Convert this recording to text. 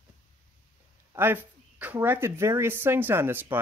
I've corrected various things on this bike.